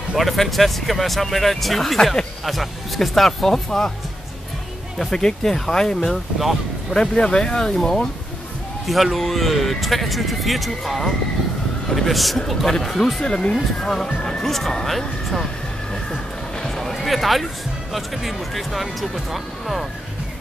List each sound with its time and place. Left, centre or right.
0.2 s speech: centre
4.9 s speech: centre
6.0 s speech: centre
7.2 s speech: left
16.6 s a sound: centre
17.9 s speech: centre